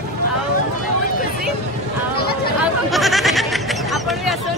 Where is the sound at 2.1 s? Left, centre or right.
Left.